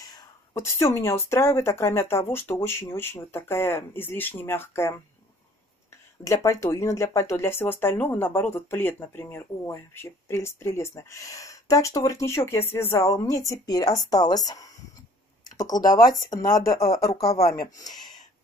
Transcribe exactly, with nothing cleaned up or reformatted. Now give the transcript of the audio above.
Вот все меня устраивает, окромя того, что очень-очень вот такая излишне мягкая для пальто. Именно для пальто. Для всего остального, наоборот, вот плед, например. Ой, вообще прелесть прелестная. Так что воротничок я связала. Мне теперь осталось поколдовать над рукавами.